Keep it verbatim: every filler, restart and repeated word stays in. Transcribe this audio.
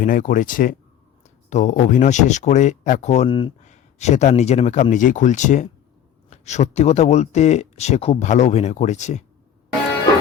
অভিনয় করেছে। তো অভিনয় শেষ করে এখন সে তার নিজের মেকআপ নিজেই খুলছে। সত্যি কথা বলতে সে খুব ভালো অভিনয় করেছে।